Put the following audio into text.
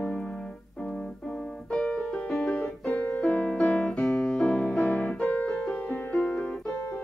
(no speech)